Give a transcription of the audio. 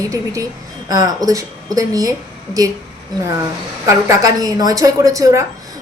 Negativity ওদের নিয়ে, যে কারো টাকা নিয়ে নয়ছয় করেছে ওরা।